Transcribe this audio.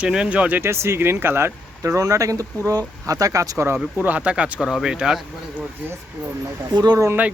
Genuine জর্জেটের sea green colour. তো রন্নাটা কিন্তু পুরো হাতা কাজ করা হবে, পুরো হাতা কাজ করা হবে এটার। একবারে গর্জিয়াস, পুরো অন্যায় কাজ। পুরো রন্নাই।